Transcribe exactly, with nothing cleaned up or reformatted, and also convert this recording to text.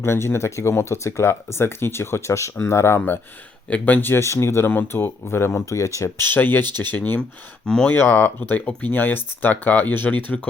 Oględziny takiego motocykla, zerknijcie chociaż na ramę. Jak będzie silnik do remontu, wyremontujecie, przejedźcie się nim. Moja tutaj opinia jest taka, jeżeli tylko